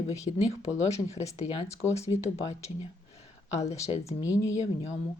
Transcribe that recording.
Вихідних положень християнського світобачення, а лише змінює в ньому.